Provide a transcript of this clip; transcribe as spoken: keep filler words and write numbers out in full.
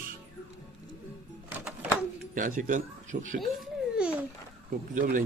Gerçekten çok şık. Çok güzel bir renk.